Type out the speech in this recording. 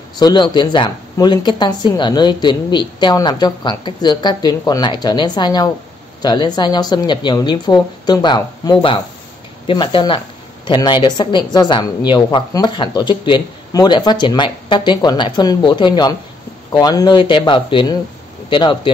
Số lượng tuyến giảm, mô liên kết tăng sinh ở nơi tuyến bị teo làm cho khoảng cách giữa các tuyến còn lại trở nên xa nhau, xâm nhập nhiều lympho, tương bào, mô bào. Viêm mạn teo nặng, thể này được xác định do giảm nhiều hoặc mất hẳn tổ chức tuyến, mô đệm phát triển mạnh, các tuyến còn lại phân bố theo nhóm, có nơi tế bào tuyến.